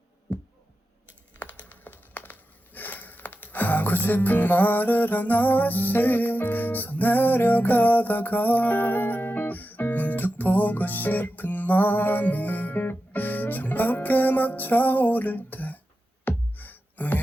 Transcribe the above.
하고 싶은 말을 하나씩 써내려가다가 문득 보고 싶은 마음이 창밖에 막 차오를 때.